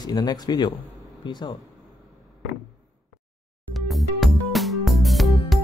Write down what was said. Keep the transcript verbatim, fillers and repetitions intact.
In the next video. Peace out.